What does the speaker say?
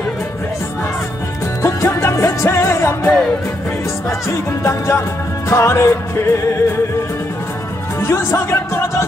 크리스마스. 국힘당 해체야 Merry Christmas. 지금 당장 탄핵해. 윤석열 꺼져.